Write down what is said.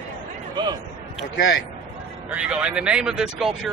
Boom. Okay. There you go. And the name of this sculpture